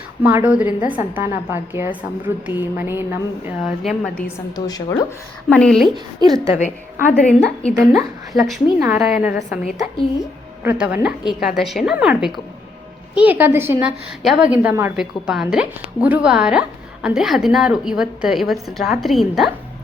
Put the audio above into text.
ಮಾಡೋದ್ರಿಂದ ಸಂತಾನ ಭಾಗ್ಯ, ಸಮೃದ್ಧಿ, ಮನೆ ನೆಮ್ಮದಿ, ಸಂತೋಷಗಳು ಮನೆಯಲ್ಲಿ ಇರುತ್ತವೆ. ಆದ್ದರಿಂದ ಇದನ್ನು ಲಕ್ಷ್ಮೀನಾರಾಯಣರ ಸಮೇತ ಈ ವ್ರತವನ್ನು, ಏಕಾದಶಿಯನ್ನು ಮಾಡಬೇಕು. ಈ ಏಕಾದಶಿನ ಯಾವಾಗಿಂದ ಮಾಡಬೇಕಪ್ಪ ಅಂದರೆ ಗುರುವಾರ, ಅಂದರೆ 16, ಇವತ್ತು ರಾತ್ರಿಯಿಂದ.